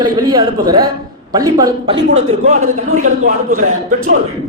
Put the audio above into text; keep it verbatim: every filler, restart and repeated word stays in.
வெளியே அனுப்புகிற பள்ளி பள்ளிக்கூடத்திற்கோ அல்லது கல்லூரிகளுக்கோ அனுப்புகிற பெற்றோர்கள்.